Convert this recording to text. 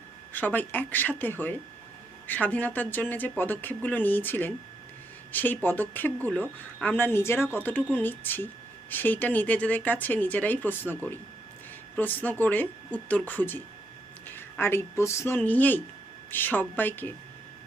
সবাই একসাথে হয়ে স্বাধীনতার জন্য যে পদক্ষেপগুলো নিয়েছিলেন, সেই পদক্ষেপগুলো আমরা নিজেরা কতটুকু নিচ্ছি সেইটা নিজেদের কাছে নিজেরাই প্রশ্ন করি, প্রশ্ন করে উত্তর খুঁজি। আর এই প্রশ্ন নিয়েই সবাইকে।